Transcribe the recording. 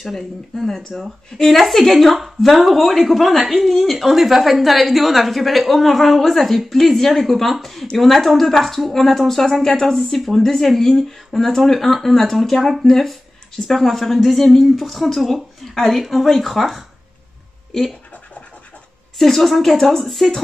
Sur la ligne, on adore. Et là, c'est gagnant, 20 €, les copains, on a une ligne. On n'est pas fan dans la vidéo, on a récupéré au moins 20 €, ça fait plaisir les copains. Et on attend de partout, on attend le 74 ici pour une deuxième ligne. On attend le 1, on attend le 49. J'espère qu'on va faire une deuxième ligne pour 30 €. Allez, on va y croire. Et c'est le 74, c'est 30.